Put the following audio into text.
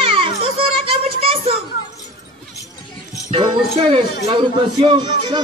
Tusurakamuchkasun. Con ustedes, la agrupación.